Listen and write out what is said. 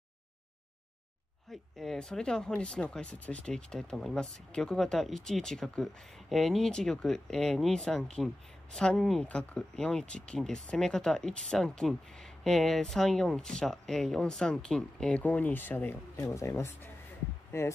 はい、それでは本日の解説していきたいと思います。玉型1一角、2一玉、2三金、3二角、4一金です。攻め方1三金、3四飛車、4三金、5二飛車でございます。